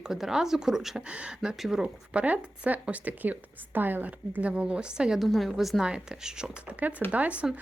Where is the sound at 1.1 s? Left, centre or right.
Right.